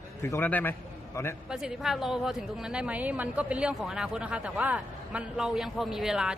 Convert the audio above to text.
ถึงตรงนั้นได้ไหมตอนเนี้ย ประสิทธิภาพเราพอถึงตรงนั้นได้ไหมมันก็เป็นเรื่องของอนาคตนะคะ แต่ว่ามันเรายังพอมีเวลา